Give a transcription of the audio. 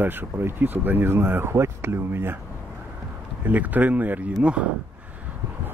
Дальше пройти туда, не знаю, хватит ли у меня электроэнергии. Ну,